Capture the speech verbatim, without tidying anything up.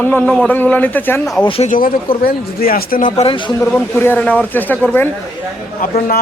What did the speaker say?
অন্য অন্য মডেলগুলো নিতে চান, অবশ্যই যোগাযোগ করবেন। যদি আসতে না পারেন, সুন্দরবন কুরিয়ারে নেওয়ার চেষ্টা করবেন। আপনার নাম।